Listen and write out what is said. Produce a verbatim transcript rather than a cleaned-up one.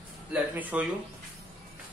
Let me show you.